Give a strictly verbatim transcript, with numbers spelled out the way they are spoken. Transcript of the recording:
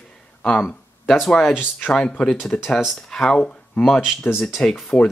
Um, that's why I just try and put it to the test. How much does it take for